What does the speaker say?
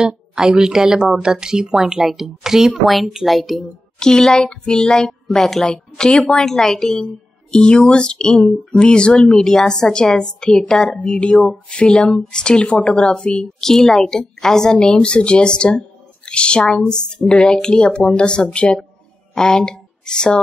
I will tell about the 3-point lighting. 3-point lighting. Key light, fill light, backlight. 3-point lighting used in visual media such as theater, video, film, still photography. Key light, as the name suggests, shines directly upon the subject and serves